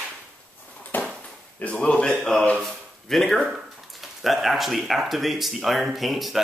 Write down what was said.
is a little bit of vinegar. That actually activates the iron paint.